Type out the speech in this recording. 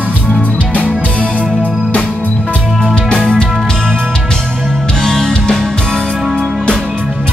(no speech)